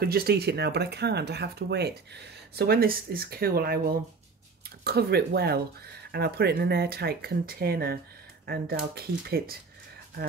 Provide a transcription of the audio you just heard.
Could just eat it now, but I can't. I have to wait. So when this is cool, I will cover it well and I'll put it in an airtight container and I'll keep it.